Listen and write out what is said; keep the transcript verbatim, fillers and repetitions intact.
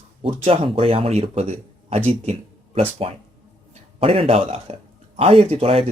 உற்சாகம் குறையாமல் இருப்பது அஜித்தின் ப்ளஸ் பாயிண்ட். பனிரெண்டாவதாக ஆயிரத்தி தொள்ளாயிரத்தி.